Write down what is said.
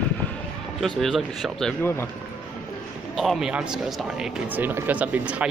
Just there's like shops everywhere, man. Oh, my arm's gonna start aching soon because I've been tight.